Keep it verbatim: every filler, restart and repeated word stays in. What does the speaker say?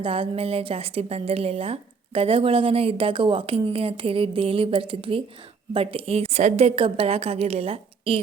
ಅದಾದಮೇಲೆ ಜಾಸ್ತಿ ಬಂದಿರಲಿಲ್ಲ. ಗದಗ ಒಳಗನ ಇದ್ದಾಗ ವಾಕಿಂಗಿಗೆ ಅಂತ ಹೇಳಿ ಡೈಲಿ ಬರ್ತಿದ್ವಿ. ಬಟ್ ಈಗ ಸದ್ಯಕ್ಕೆ ಬರೋಕ್ಕಾಗಿರಲಿಲ್ಲ. ಈಗ.